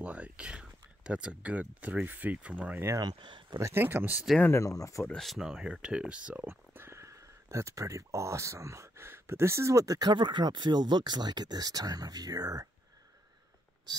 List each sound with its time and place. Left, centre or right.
0.0 s speech: centre
3.0 s speech: right
3.7 s speech: right
4.5 s speech: left
5.0 s speech: centre
6.4 s speech: right
9.9 s speech: right